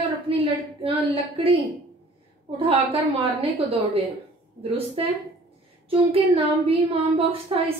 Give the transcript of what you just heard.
और अपनी लकड़ी उठाकर मारने को दौड़ गया। दुरुस्त है। चूंकि नाम भी इमाम बख्श था, इस।